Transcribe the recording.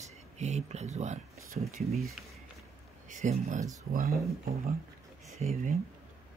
A plus 1. So it will be same as 1 over 7.